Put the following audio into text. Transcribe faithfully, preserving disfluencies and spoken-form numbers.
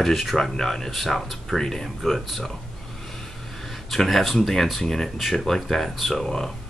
I just tried nine. It sounds pretty damn good, so it's gonna have some dancing in it and shit like that. So, uh,